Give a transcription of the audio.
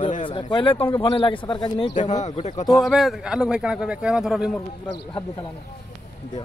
ସେଟା କହିଲେ ତମକେ ଭଲ୍ ନାଇଁ ଲାଗେ, ସେତାର କାଜେ ନାଇଁ କହେ। ଗୋଟେ କଥା। ତ ଏବେ ଆଲୋକ ଭାଇ କାଣା କହିବେ? କ୍ୟାମେରା ଧର ଭାଇ, ମୋର ପୁରା ହାତ ଦୁଖାଲାନ। ଦିଅ।